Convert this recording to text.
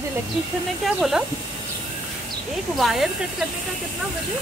Electrician ने क्या बोला, एक वायर कट करने का कितना बजे?